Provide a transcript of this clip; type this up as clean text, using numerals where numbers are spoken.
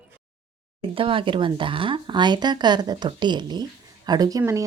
ಸಿದ್ಧವಾಗಿರುವಂತಹ ಆಯತಾಕಾರದ ತೊಟ್ಟಿಯಲ್ಲಿ ಅಡುಗೆ ಮನೆಯ.